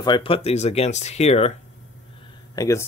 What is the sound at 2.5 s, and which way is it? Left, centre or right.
Speech, centre.